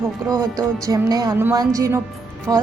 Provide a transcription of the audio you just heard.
છોકરો હતો જેમને હનુમાનજીનો.